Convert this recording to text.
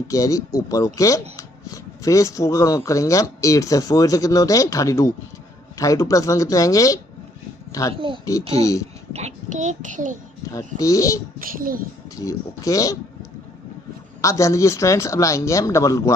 Carry ऊपर। Okay, फिर इस 4 का गुणा करेंगे हम 8 से, 4 8 से कितने होते हैं? 32, 32 प्लस 1 कितने आएंगे? 33, 33, 33। ओके, आप ध्यान दीजिए स्टूडेंट्स, अब लाएंगे हम डबल गुणा।